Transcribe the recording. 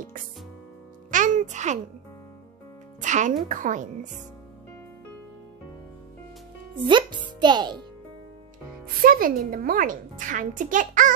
And 10. 10 coins. Zip's Day. 7 in the morning, time to get up.